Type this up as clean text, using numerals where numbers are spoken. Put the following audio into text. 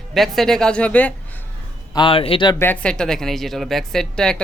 Back সাইডে কাজ হবে। আর এটার ব্যাক সাইডটা দেখেন, এই যে এটা হলো ব্যাক সাইডটা, একটা।